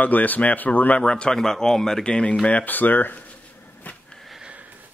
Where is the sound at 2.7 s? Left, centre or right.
Left.